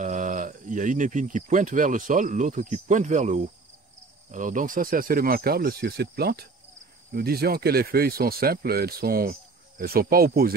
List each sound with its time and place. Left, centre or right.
0.0 s speech: right